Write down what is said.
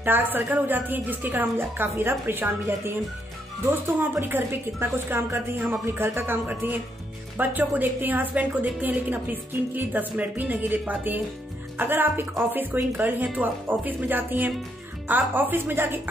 Dark circle हो जाती हैं, जिसके कारण हम काफी ज़्यादा परेशान भी रहते हैं। दोस्तों, हम अपने घर पे कितना कुछ काम करते हैं, हम अपने घर का काम करते हैं, बच्चों को देखते हैं, हस्बैंड को देखते हैं, लेकिन अपनी स्किन के लिए 10 मिनट भी नहीं दे पाते हैं। अगर आप एक office going girl हैं तो आप ऑफिस में जाती हैं, आप ऑफिस में जाके।